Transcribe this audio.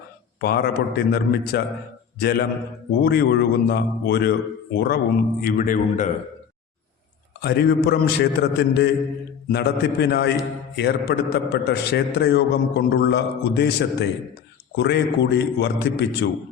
പാറ പൊട്ടി നിർമ്മിച്ച ജലം ഊറി ഒഴുകുന്ന ഒരു ഉറവും ഇവിടെയുണ്ട്. അരുവിപ്പുറം ക്ഷേത്രത്തിന്റെ നടത്തിപ്പിനായി ഏർപ്പെടുത്തപ്പെട്ട ക്ഷേത്രയോഗം കൊണ്ടുള്ള ഉദ്ദേശത്തെ കുറേ കൂടി വർദ്ധിപ്പിച്ചു.